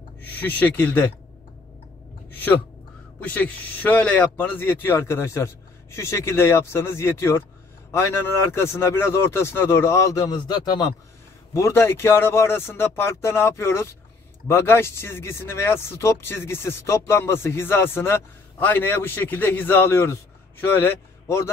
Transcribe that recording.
Şu şekilde. Şu. Bu şekilde şöyle yapmanız yetiyor arkadaşlar. Şu şekilde yapsanız yetiyor. Aynanın arkasına biraz ortasına doğru aldığımızda tamam. Burada iki araba arasında parkta ne yapıyoruz? Bagaj çizgisini veya stop çizgisi, stop lambası hizasını aynaya bu şekilde hizalıyoruz. Şöyle oradan.